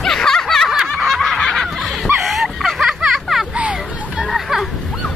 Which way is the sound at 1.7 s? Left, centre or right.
Centre.